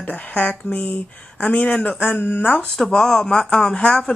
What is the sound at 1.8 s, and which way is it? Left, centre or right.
Speech, left.